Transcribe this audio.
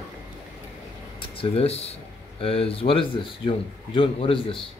So this is, what is this, June? June, what is this?